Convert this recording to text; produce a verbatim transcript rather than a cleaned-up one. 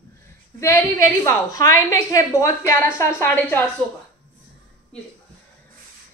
Very very wow, high neck है, बहुत प्यारा सा, साढ़े चार सौ का। ये देखो।